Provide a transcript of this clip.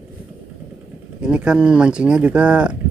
Ini kan mancingnya juga.